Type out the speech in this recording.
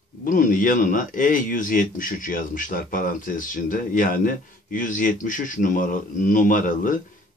Bunun yanına E173 yazmışlar parantez içinde. Yani 173 numaralı.